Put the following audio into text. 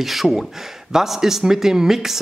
Schon. Was ist mit dem Mixer?